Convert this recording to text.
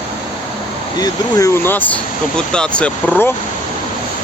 І другий у нас комплектація Pro.